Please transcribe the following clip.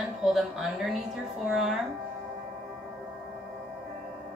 Pull them underneath your forearm.